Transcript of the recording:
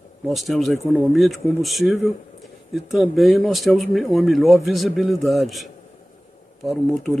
Nós temos a economia de combustível e também nós temos uma melhor visibilidade para o motorista.